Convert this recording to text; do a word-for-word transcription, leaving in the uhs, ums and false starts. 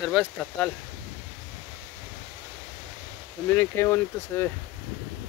Reserva estatal. Miren qué bonito se ve.